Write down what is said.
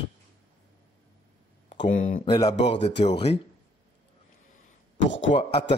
Qu'on élabore des théories? Pourquoi attacher